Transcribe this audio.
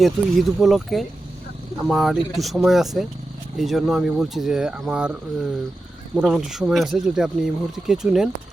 যেহেতু ঈদ উপলক্ষে আমার একটু সময় আছে, এই জন্য আমি বলছি যে আমার মোটামুটি সময় আছে। যদি আপনি এই মুহূর্তে কেঁচু নেন।